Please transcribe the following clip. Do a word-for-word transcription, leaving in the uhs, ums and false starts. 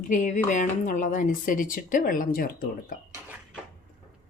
Gravy വേണം എന്നുള്ളതനുസരിച്ചിട്ട് വെള്ളം ചേർത്ത് കൊടുക്കാം.